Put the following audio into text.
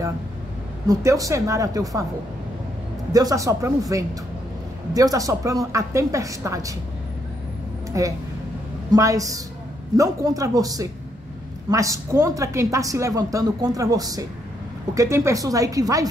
No teu cenário a teu favor. Deus está soprando vento. Deus está soprando a tempestade. É. Mas não contra você, mas contra quem está se levantando contra você. Porque tem pessoas aí que vai